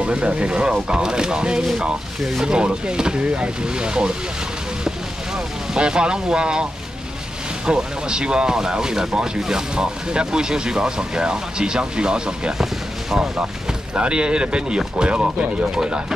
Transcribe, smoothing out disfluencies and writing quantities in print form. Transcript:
免变客好，有够，按呢够，够，够了，够了，500拢有啊吼。好，我收啊吼，来，我来帮我收掉吼。遐几箱水共我送起来哦，几箱水共我送起来，吼，来，来，你的彼个免费过好无？免费过来。